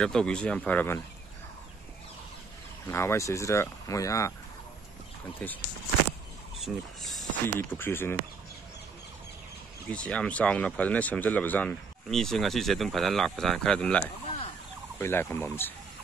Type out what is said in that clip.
ꯇꯧꯕꯤꯁꯦ ꯌꯥꯝ ꯐꯔꯕꯅꯤ। ꯅꯍꯥꯟꯋꯥꯏ ꯁꯤꯗ ꯃꯣꯏ ꯀꯩꯅꯣ ꯁꯤꯒꯤ ꯄꯨꯈ꯭ꯔꯤꯁꯤꯅꯤ। ꯄꯨꯈ꯭ꯔꯤꯁꯤ ꯌꯥꯝ ꯆꯥꯎꯅ ꯐꯖꯅ ꯁꯦꯝꯖꯤꯜꯂꯕꯖꯥꯠꯅꯤ। ꯃꯤꯁꯦ ꯉꯁꯤꯁꯦ ꯑꯗꯨꯝ ꯐꯖꯅ ꯂꯥꯛꯄꯖꯥꯠꯅꯤ, ꯈꯔ ꯑꯗꯨꯝ ꯂꯥꯛꯑꯦ ꯑꯩꯈꯣꯏ ꯂꯥꯏ ꯈꯨꯔꯨꯝꯐꯝꯁꯦ।